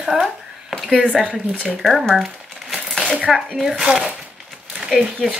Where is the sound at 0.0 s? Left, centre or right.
Centre.